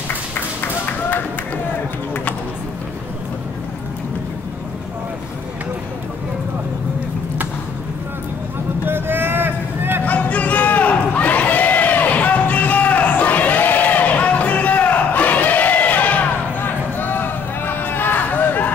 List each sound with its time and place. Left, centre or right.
0.1 s music: left
8.8 s vehicle: right
10.0 s a sound: left